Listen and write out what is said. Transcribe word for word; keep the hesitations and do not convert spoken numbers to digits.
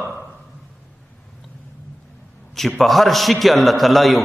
چې په هر شي کې الله تعالی یو.